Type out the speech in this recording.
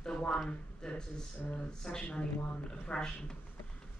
The one that is Section 91 oppression.